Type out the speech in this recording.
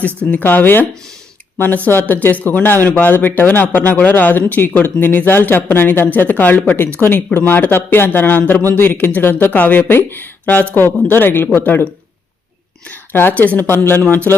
ఇస్తుంది. కావ్య మనసు అర్థం చేసుకోకుండా ఆమెను బాధ పెట్టావని అపర్ణ కూడా రాజును చీకొడుతుంది. నిజాలు చెప్పనని తన చేత కాళ్ళు పట్టించుకొని ఇప్పుడు మాట తప్పి తనను అందరి ముందు ఇరికించడంతో కావ్యపై రాజు కోపంతో రగిలిపోతాడు. రాజు చేసిన పనులను మనసులో